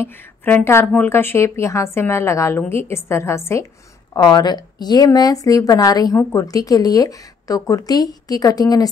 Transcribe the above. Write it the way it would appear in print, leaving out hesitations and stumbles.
Front arm hole का shape यहाँ से मैं लगा लूँगी इस तरह से। और ये मैं स्लीव बना रही हूँ कुर्ती के लिए, तो कुर्ती की कटिंग एंड।